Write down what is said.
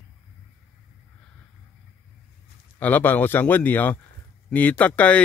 啊，老板，我想问你啊，你大概。